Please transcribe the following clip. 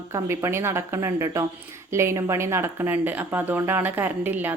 കമ്പിപ്പണി നടക്കുന്നുണ്ട് കേട്ടോ, ലൈനും പണി നടക്കുന്നുണ്ട്. അപ്പോൾ അതുകൊണ്ടാണ് കറണ്ട് ഇല്ലാത്തത്.